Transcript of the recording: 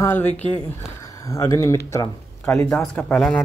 के अग्निमित्रम। कालिदास का पहला नाटक।